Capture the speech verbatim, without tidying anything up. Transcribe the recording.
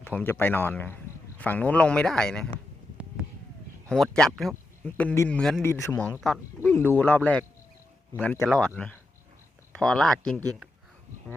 ผมจะไปนอนนะฝั่งนู้นลงไม่ได้นะครับ โหดจัดครับมันเป็นดินเหมือนดินสมองตอนวิ่งดูรอบแรก เหมือนจะรอดนะ พอลากจริงๆ